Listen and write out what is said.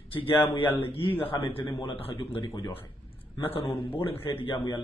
Ci jaamu Yàlla jii nga xamante ne moo la tax a jóg nga di ko joxe. Naka noonu mboolem xeeti jaamu Yàlla.